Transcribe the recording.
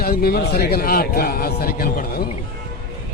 అది మేము సరిగ్గా కనపడదు.